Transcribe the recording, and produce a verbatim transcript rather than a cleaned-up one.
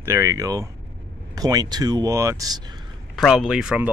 There you go. zero point two watts, probably from the